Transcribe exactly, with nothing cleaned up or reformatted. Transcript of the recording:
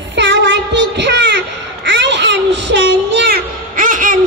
สวัสดีค่ะ I am Shania. I am.